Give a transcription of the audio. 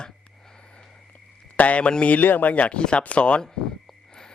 แต่มันมีเรื่องบางอย่างที่ซับซ้อน